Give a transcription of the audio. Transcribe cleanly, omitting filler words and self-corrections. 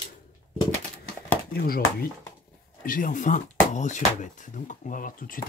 Et aujourd'hui, j'ai enfin reçu la bête. Donc on va voir tout de suite.